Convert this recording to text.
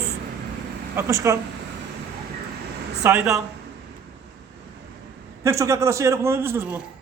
Akışkan, saydam. Pek çok arkadaşlar yere kullanabilirsiniz bunu.